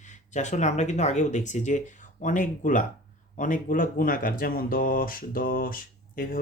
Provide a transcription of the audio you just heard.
যে আসলে আমরা কিন্তু আগেও দেখছি যে অনেকগুলা অনেকগুলা গুণাকার, যেমন 10 10 এইভাবে।